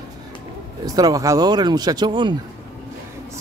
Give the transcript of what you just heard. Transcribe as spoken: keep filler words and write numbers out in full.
Es trabajador el muchachón.